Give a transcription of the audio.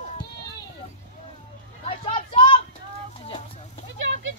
Nice job, Soph! Good job, Soph. Good job, good